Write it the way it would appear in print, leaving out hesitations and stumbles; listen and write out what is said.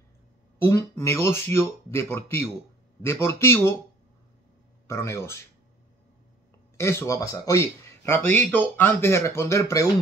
Un negocio deportivo. Deportivo, pero negocio. Eso va a pasar. Oye, rapidito, antes de responder preguntas.